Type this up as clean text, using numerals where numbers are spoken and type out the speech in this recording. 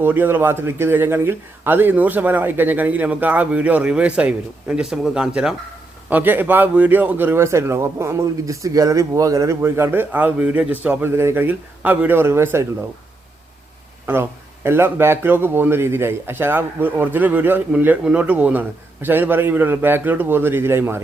Audio എന്നുള്ള ഭാഗത്ത് click ചെയ്ത് കഴിഞ്ഞാൽ അത് ഈ 100% ആയി കഴിഞ്ഞാൽ നമുക്ക് ആ വീഡിയോ റിവേഴ്സായി വരും. ഞാൻ ജസ്റ്റ് നമുക്ക് കാണിച്ചു തരാം. ഓക്കെ, ഇപ്പോൾ ആ വീഡിയോ നമുക്ക് റിവേഴ്സ് ആയിട്ടുണ്ടാവും. അപ്പോൾ നമുക്ക് ജസ്റ്റ് ഗാലറി പോവുക. ഗാലറി പോയി കണ്ട് ആ video just open ചെയ്ത് കഴിഞ്ഞാൽ ആ വീഡിയോ റിവേഴ്സ് ആയിട്ടുണ്ടാവും. ആണോ? എല്ലാം ബാക്കിലോട്ട് പോകുന്ന രീതിയിലായി. പക്ഷേ ആ ഒറിജിനൽ വീഡിയോ മുന്നോട്ട് പോകുന്നതാണ്. പക്ഷേ അതിന് പറയുക ഈ വീഡിയോ ബാക്കിലോട്ട് പോകുന്ന രീതിയിലായി മാറി.